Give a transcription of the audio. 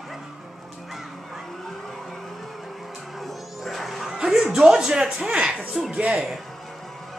How do you dodge that attack? That's so gay.